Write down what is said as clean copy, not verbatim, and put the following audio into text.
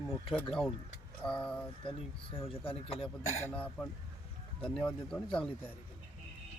मोठं ग्राउंड त्यांनी संयोजकांनी केल्याबद्दल त्यांना आपण धन्यवाद देतो आणि चांगली तयारी केली.